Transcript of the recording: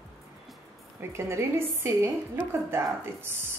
We can really see, look at that, it's